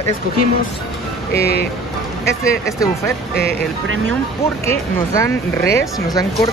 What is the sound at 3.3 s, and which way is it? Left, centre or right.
Speech, left.